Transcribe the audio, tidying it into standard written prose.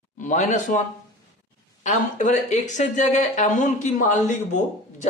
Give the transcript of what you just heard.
-1। এবারে এক্স এর জায়গায় এমন কি মান লিখবো?